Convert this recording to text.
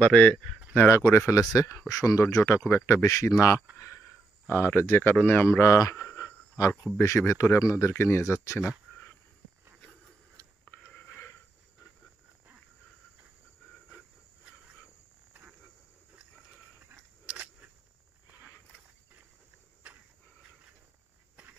একেবারে ন্যাড়া করে ফেলেছে, সৌন্দর্যটা খুব একটা বেশি না, আর যে কারণে আমরা আর খুব বেশি ভেতরে আপনাদেরকে নিয়ে যাচ্ছি না।